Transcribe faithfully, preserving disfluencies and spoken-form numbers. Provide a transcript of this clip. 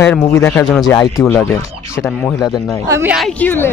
ভাইয়ের মুভি দেখার জন্য যে আইকিউ লাগে সেটা মহিলাদের নাই। আমি আইকিউ।